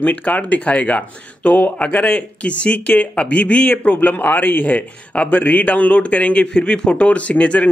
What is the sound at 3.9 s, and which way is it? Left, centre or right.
Speech, left.